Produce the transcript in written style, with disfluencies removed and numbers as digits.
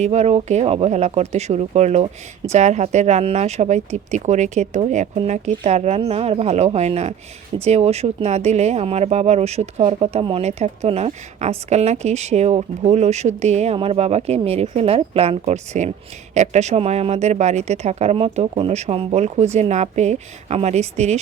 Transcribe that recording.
পরিবারও ওকে অবহেলা করতে শুরু করলো। যার হাতের রান্না সবাই তৃপ্তি করে খেত, এখন নাকি তার রান্না আর ভালো হয় না। যে ওষুধ না দিলে আমার বাবার ওষুধ খাওয়ার কথা মনে থাকতো না, আজকাল নাকি সেও ভুল ওষুধ দিয়ে আমার বাবাকে মেরে ফেলার প্ল্যান করছে। একটা সময় আমাদের বাড়িতে থাকার মতো কোনো সম্বল খুঁজে না পেয়ে আমার স্ত্রী।